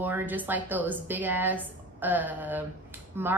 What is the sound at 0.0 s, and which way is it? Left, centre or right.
Speech, centre.